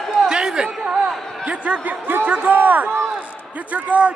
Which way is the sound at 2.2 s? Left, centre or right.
Right.